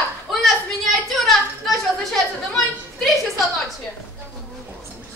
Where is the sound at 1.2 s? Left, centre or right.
Centre.